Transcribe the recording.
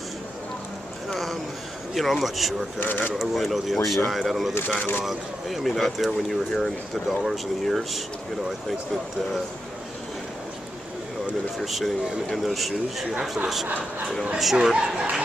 You know, I'm not sure. I don't really know the inside. I don't know the dialogue. I mean, out there when you were hearing the dollars and the years, you know, I think that, you know, I mean, if you're sitting in those shoes, you have to listen. You know, I'm sure.